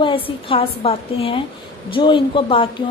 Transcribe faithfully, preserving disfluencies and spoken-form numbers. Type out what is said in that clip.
ऐसी खास बातें हैं जो इनको बाकियों।